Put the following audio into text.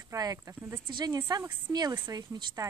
Проектов, на достижение самых смелых своих мечтаний.